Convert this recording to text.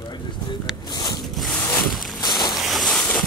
I just did.